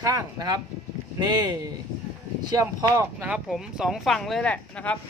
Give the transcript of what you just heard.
ข้างนะครับ นี่ เชื่อมพอกนะครับ ผมสองฝั่งเลยแหละนะครับ